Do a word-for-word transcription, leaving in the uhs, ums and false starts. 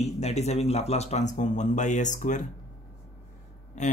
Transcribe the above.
That is having Laplace transform one by s square.